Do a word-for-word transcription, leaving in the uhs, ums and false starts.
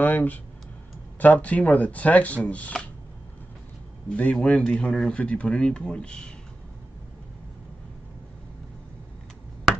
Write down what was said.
Times. Top team are the Texans. They win the hundred fifty Panini points.